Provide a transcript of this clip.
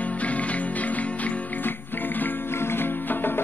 (no speech)